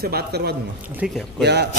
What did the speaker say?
से बात करवा दूंगा। ठीक है। या।